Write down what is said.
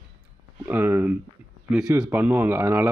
Misuse பண்ணுவாங்க. அதனால்.